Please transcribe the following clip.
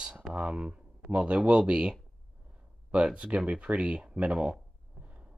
Well, there will be, but it's going to be pretty minimal.